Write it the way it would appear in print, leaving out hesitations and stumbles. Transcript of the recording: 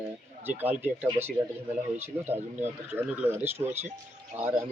যে কালকে একটা বসিরহাটে ঝামেলা হয়েছিল, তার জন্য অনেক লোক অ্যারেস্ট হয়েছে। আর আমি।